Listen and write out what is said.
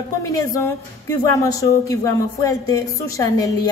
Konbinezon ki vrèman cho, ki vrèman frèlte sou chanèl li.